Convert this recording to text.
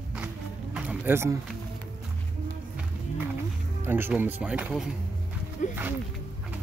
Am Essen. Eigentlich wollen wir jetzt mal einkaufen.